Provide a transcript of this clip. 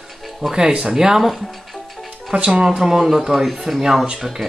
Ok, saliamo. Facciamo un altro mondo e poi fermiamoci perché